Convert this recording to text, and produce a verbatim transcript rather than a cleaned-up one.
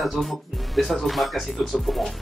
Dos, de esas dos marcas siento que son como